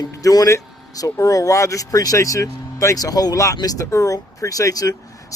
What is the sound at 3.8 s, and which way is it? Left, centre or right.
Speech, left.